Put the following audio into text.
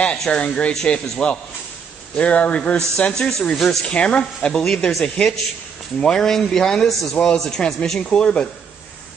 Hatch are in great shape as well. There are reverse sensors, a reverse camera. I believe there's a hitch and wiring behind this as well as a transmission cooler, but